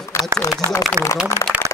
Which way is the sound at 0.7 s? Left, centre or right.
Left.